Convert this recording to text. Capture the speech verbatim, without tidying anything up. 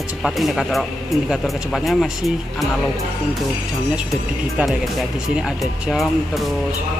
Cepat indikator indikator kecepatannya masih analog, untuk jamnya sudah digital ya guys ya. Di sini ada jam, terus.